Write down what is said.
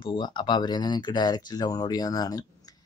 പോവുക. അപ്പോൾ അവരെ തന്നെ നിങ്ങൾക്ക് ഡയറക്റ്റ് ഡൗൺലോഡ് ചെയ്യാവുന്നതാണ്.